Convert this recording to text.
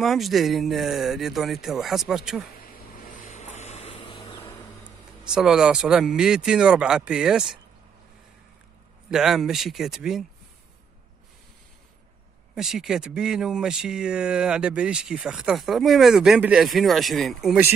ما همش دايرين les données تاعها. صبر تشوف، صلوا على رسول الله. 204 PS، العام ماشي كاتبين، ماشي كاتبين وماشي على باليش كيف خطر خطر. المهم هذو باين بلي 2020 وماشي.